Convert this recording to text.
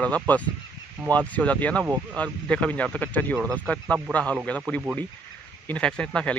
रहा था, पस मुआद सी हो जाती है ना वो, और देखा भी नहीं जा रहा था, कच्चा जी हो रहा था उसका, इतना बुरा हाल हो गया था, पूरी बॉडी इन्फेक्शन इतना फैल।